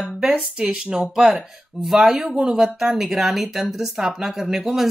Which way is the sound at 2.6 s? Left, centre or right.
Centre.